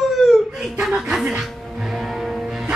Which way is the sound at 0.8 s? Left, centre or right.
Centre.